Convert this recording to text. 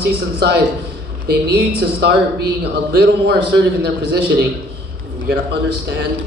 CSUN side, they need to start being a little more assertive in their positioning. You gotta understand.